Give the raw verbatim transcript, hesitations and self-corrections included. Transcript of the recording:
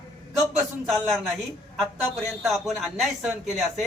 गप बसून चालणार नाही. आतापर्यंत आपण अन्याय सहन केले असेल.